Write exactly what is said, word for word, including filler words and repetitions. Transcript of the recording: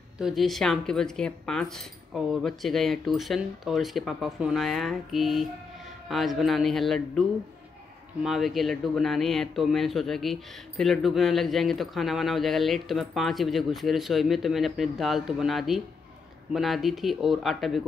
तो जी शाम के बज गए हैं पाँच और बच्चे गए हैं ट्यूशन, और इसके पापा फ़ोन आया है कि आज बनाने हैं लड्डू, मावे के लड्डू बनाने हैं। तो मैंने सोचा कि फिर लड्डू बनाने लग जाएंगे तो खाना वाना हो जाएगा लेट। तो मैं पाँच ही बजे घुस गई रसोई में। तो मैंने अपनी दाल तो बना दी बना दी थी और आटा भी।